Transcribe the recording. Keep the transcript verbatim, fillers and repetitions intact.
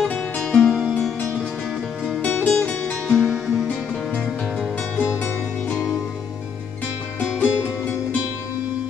(no speech)